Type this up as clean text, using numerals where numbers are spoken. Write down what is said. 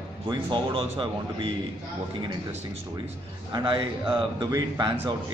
Going forward also, I want to be working in interesting stories, and the way it pans out.